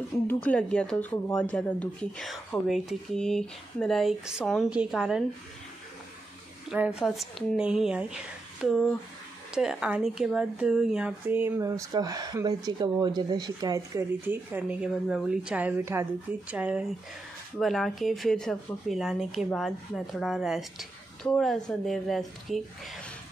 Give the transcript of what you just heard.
दुख लग गया था उसको, बहुत ज़्यादा दुखी हो गई थी कि मेरा एक सॉन्ग के कारण मैं फर्स्ट नहीं आई। तो आने के बाद यहाँ पे मैं उसका बच्चे का बहुत ज़्यादा शिकायत कर रही थी। करने के बाद मैं बोली चाय बिठा दी थी। चाय बना के फिर सबको पिलाने के बाद मैं थोड़ा सा देर रेस्ट की।